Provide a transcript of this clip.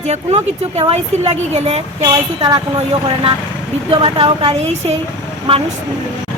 যে কোনো কিছু কেওয়াইসির লাগি গেলে কেওয়াইসি তারা কোনো ইয়ে করে না, বৃদ্ধ ভাতা হোক আর এই সেই মানুষ।